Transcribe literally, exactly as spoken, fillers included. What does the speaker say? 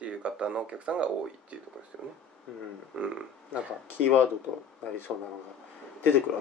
ていう方のお客さんが多いっていうところですよね。うん。うん。なんかキーワードとなりそうなのが出てくる。